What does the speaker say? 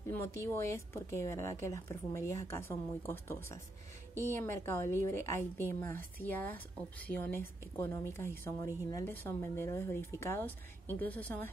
El motivo es porque de verdad que las perfumerías acá son muy costosas y en Mercado Libre hay demasiadas opciones económicas y son originales, son vendedores verificados, incluso son